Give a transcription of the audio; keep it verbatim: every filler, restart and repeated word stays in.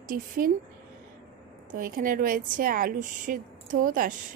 Tiffin. তো এখানে রয়েছে আলু সেদ্ধ, তার।